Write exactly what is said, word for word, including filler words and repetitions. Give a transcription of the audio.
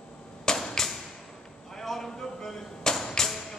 Ja, jag har en dubbel.